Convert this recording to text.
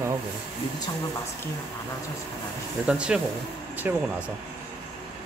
나와보고. 유리창도 마스킹 안 하죠, 차라리. 일단 칠해보고 나서.